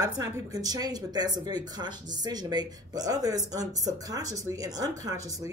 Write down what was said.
Of time people can change, but that's a very conscious decision to make. But others subconsciously and unconsciously.